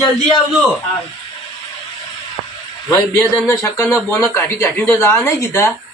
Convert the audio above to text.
જલ્દી આવજો. ભાઈ, બે દન શકર ના બોના કાઢી કાઢીને તો જવા નહીં દીધા.